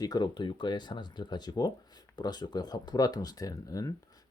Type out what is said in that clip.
이가로부터 유가의 산화상태를 가지고 플러스 유가의 불화텅스텐은.